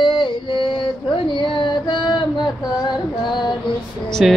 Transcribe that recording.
Dünyada matar.